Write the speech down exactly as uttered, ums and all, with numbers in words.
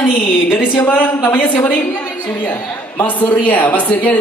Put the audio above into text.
Nih, dari siapa? Namanya siapa nih? Surya. Mas Surya. Mas Surya.